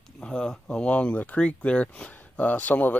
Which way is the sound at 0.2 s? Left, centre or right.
Centre.